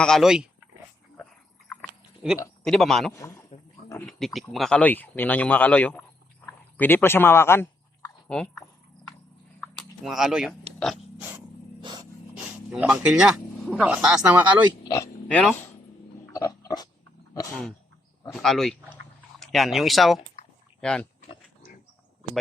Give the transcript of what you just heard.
Kaloy. Pwede ba mano? Dik-dik mga kaloy. Tingnan nyo mga kaloy, oh. Pwede pa siya mahawakan. Oh. Mga kaloy, oh. Yung bangkil niya. Mataas na mga kaloy. Ayan, oh. Mga kaloy. Yan, yung isa, oh. Yan.